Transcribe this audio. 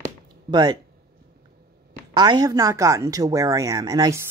But I have not gotten to where I am, and I